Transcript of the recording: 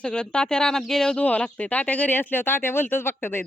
सगळं तात्या रानात गेल्यावर धुवावं लागतंय. तात्या घरी असल्यावर तात्या बोलतच बघतात.